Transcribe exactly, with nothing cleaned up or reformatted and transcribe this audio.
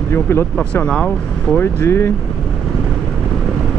De um piloto profissional foi de.